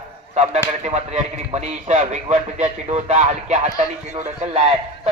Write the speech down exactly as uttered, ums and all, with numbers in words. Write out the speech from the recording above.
सामना करते मात्र या ठिकाणी मनीषा. वेगवान चेंडू होता, हलक्या हाताने चेंडू ढकललाय.